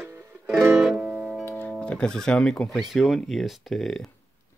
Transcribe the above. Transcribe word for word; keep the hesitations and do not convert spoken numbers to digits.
Esta canción se llama Mi Confesión y este.